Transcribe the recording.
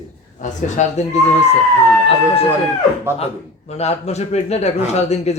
আজকে 3.5 কেজি হয়েছে। হ্যাঁ, তবে বাধ্য করি। মানে 8 মাসের প্রেগনেন্ট, এখনো 3.5 কেজি।